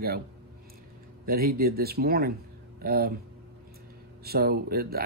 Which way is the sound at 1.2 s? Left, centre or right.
Right.